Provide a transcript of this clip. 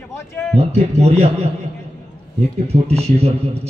Ankit Maurya AK-47।